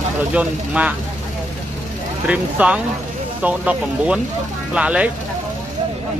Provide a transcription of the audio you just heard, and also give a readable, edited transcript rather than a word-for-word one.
រថយន្តម៉ាក Dream Song 019 ផ្លាកលេខ។